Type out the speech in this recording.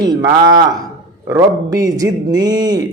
ইলমা, রব্বি জিদনি।